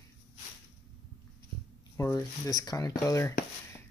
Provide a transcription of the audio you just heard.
Or this kind of color.